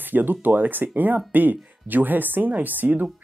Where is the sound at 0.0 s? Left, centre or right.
Right.